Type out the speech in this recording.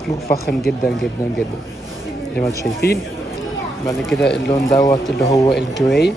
فخم جدا جدا جدا زي ما أنتم شايفين. بعد كده اللون دوت اللي هو ال gray.